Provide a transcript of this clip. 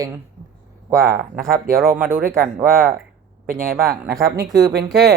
ง กว่านะครับ เดี๋ยวเรามาดูด้วยกันว่าเป็นยังไงบ้างนะครับ นี่คือเป็นแค่